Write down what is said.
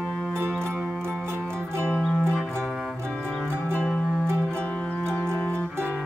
(no speech)